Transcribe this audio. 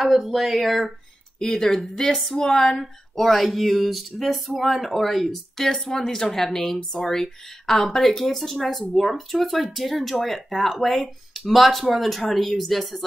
I would layer either this one, or I used this one, or I used this one. These don't have names, sorry. But it gave such a nice warmth to it, so I did enjoy it that way, much more than trying to use this as